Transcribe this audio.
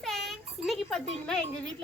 இன்னைக்கு பார்த்தீங்கன்னா எங்கள் வீட்டில்.